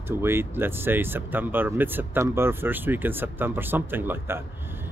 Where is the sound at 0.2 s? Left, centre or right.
Centre.